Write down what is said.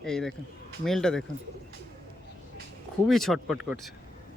এই দেখুন মেলটা দেখুন, খুবই ছটপট করছে।